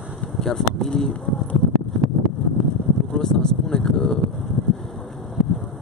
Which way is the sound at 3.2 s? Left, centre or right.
Centre.